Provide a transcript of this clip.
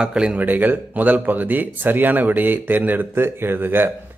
வினாக்களின் விடைகள். முதல் பகுதி, சரியான விடையை தேர்ந்தெடுத்து எழுதுக.